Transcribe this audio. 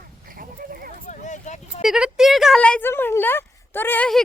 तिकडे तीळ घालायचं म्हणलं तर.